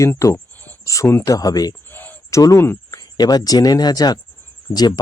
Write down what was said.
কিন্তু শুনতে হবে। চলুন এবার জেনে নেওয়া যাক যে।